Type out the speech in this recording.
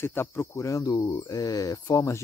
Você está procurando formas de